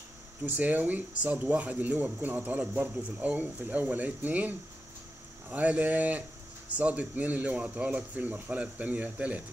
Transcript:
تساوي ص واحد اللي هو بيكون عطاها لك برضه في الأول اهي 2 على ص 2 اللي هو عطاها لك في المرحلة الثانية 3.